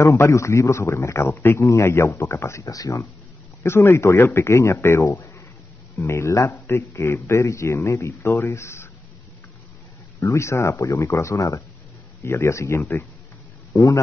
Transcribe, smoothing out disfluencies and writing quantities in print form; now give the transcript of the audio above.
Varios libros sobre mercadotecnia y autocapacitación. Es una editorial pequeña, pero me late que Bergen Editores. Luisa apoyó mi corazonada y al día siguiente, una